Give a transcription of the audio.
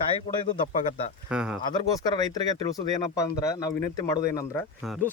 ಕಾಯಿ ಕೂಡ ಇದು ದಪ್ಪ ಆಗತ್ತ. ಹಾಂ ಹಾಂ ಅದ್ರಗೋಸ್ಕರ ರೈತರಿಗೆ ತಿಳಿಸೋದು ಏನಪ್ಪಾ ಅಂದ್ರ, ನಾವು ವಿನಂತಿ ಮಾಡೋದೇನಂದ್ರ, ಇದು.